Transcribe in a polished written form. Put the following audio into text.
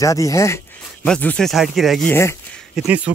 दी है, बस दूसरे साइड की रह गई है। इतनी।